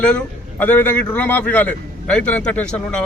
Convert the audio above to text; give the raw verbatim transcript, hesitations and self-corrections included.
లేదు, అదేవిధంగా ఇటు రుణమాఫీ కాలేదు. రైతులు ఎంత టెన్షన్ ఉన్నారు.